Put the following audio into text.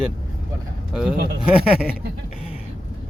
เออ